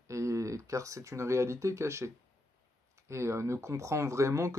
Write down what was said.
Et car c'est une réalité cachée. Et ne comprend vraiment que